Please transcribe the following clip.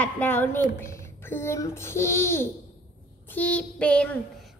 หนาวเหน็บพื้นที่ ที่เป็น